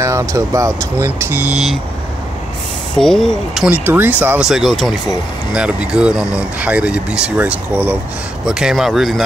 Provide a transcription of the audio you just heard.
To about 24, 23, so I would say go 24, and that'll be good on the height of your BC Racing coilover. But came out really nice.